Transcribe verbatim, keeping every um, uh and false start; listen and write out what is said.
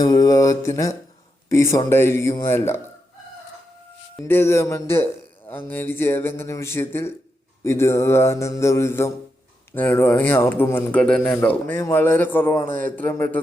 വിഭാഗത്തിന് fees ഉണ്ടായിരിക്കുന്നതല്ല. India government അംഗീകരിച്ച ഏതെങ്കിലും വിഷയത്തിൽ ബിരുദാനന്തര ബിരുദം നേടുവാണെങ്കിൽ അവർക്ക് മുൻഗണന ഉണ്ടാവും. സമയം വളരെ കുറവാണ്. എത്രയും പെട്ടെന്ന്.